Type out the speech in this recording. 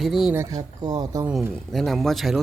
ที่นี่นะครับก็ต้องแนะนำว่าใช้รถ